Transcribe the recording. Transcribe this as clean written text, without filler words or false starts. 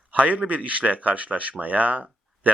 Hayırlı bir işle karşılaşmaya.